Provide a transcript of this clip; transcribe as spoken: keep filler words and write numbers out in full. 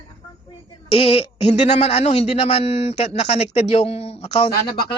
Eh, hindi naman ano, hindi naman ka- na-connected yung account. Sana bakla.